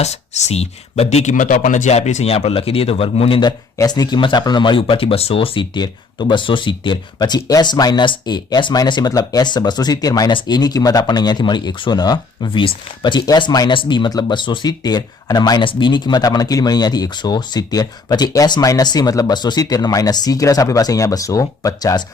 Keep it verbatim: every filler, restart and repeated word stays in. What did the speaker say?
C. બધી કિંમતો આપણને જે આપી છે, અહીંયા આપણે લખી દઈએ. તો વર્ગમૂળની અંદર એસની કિંમત આપણને મળી ઉપરથી બસો સિત્તેર, તો બસો સિત્તેર. પછી S minus A, S minus A મતલબ એસ બસો સિત્તેર માઇનસ એની કિંમત આપણને અહીંયાથી મળી એકસો ને વીસ. પછી એસ માઇનસ બી મતલબ બસો સિત્તેર અને માઇનસ બીની કિંમત આપણને કેટલી મળી અહીંયાથી? એકસો સિત્તેર. પછી S minus C મતલબ બસો સિત્તેર અને માઇનસ સી કેટલા છે આપણી પાસે અહીંયા? બસો પચાસ.